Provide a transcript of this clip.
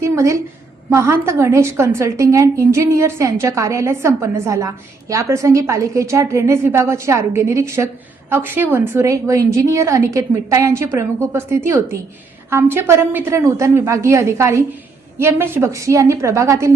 मधील महंत Ganesh consulting and engineers यांच्या कार्यालयात संपन्न झाला. याप्रसंगी पालिकेच्या ड्रेनेज विभागाचे आरोग्य निरीक्षक अक्षय वनसुरे व इंजिनियर अनिकेत मिट्टा यांची प्रमुख उपस्थिती होती. आमचे परममित्र नूतन विभागीय अधिकारी एम. एच. बक्षी यांनी प्रभागातील.